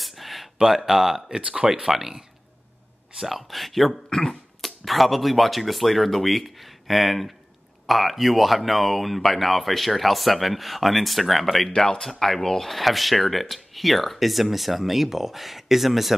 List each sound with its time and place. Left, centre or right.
0.0 s a sound: centre
0.6 s speech: centre
1.5 s speech: right
1.8 s speech: centre
3.3 s speech: centre
4.1 s speech: left
4.6 s speech: centre
11.7 s speech: centre
12.7 s speech: centre